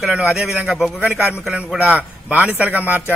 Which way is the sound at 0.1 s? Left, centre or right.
Centre.